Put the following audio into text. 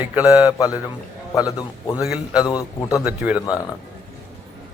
നായ്ക്കളെ പലരും പലതും ഒന്നുകിൽ അത് കൂട്ടം തെറ്റി വരുന്നതാണ്.